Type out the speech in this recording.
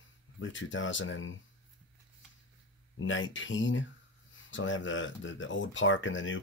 I believe 2019. So they have the old park and the new